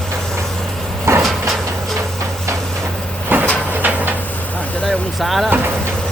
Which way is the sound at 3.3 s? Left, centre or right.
Right.